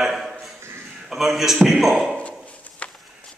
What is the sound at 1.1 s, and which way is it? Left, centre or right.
Speech, centre.